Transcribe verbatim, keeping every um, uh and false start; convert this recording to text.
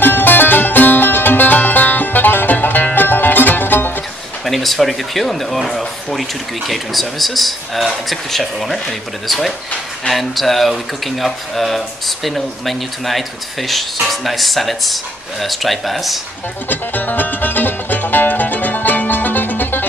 My name is Frederick Depew. I'm the owner of forty-two degree Catering Services, uh, executive chef owner, let me put it this way. And uh, we're cooking up a spinel menu tonight with fish, some nice salads, uh, striped bass.